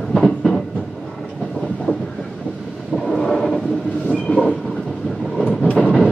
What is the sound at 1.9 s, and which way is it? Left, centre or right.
Train, left.